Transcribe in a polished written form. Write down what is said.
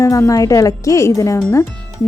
നന്നായിട്ട് ഇളക്കി ഇതിനെ ഒന്ന്